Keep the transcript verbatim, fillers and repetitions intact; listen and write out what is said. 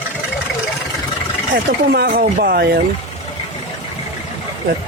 Ito po mga kaubayan.